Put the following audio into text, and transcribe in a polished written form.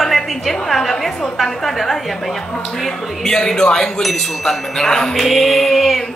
Netizen menganggapnya sultan itu adalah ya banyak duit, beli ini. Biar didoain gue jadi sultan beneran. Amin.